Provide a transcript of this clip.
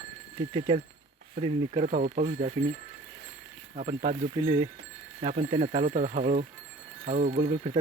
ते ते त्याच पद्धतीने करत आहोत. पाहू शकता तुम्ही, आपण पाच झोपलेले आहे आणि आपण त्यांना चालवतो हळूहळू हळू गोल गोल फिरतात.